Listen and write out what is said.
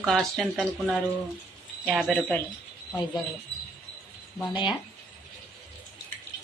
Cost ఎంత అనుకున్నారు? 50 రూపాయలు వైజాగ్లో. బాగున్నాయా?